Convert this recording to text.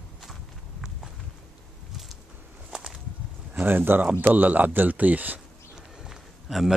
هاي دار عبد الله العبد اللطيف. أما.